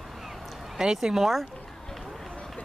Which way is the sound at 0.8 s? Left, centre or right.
Right.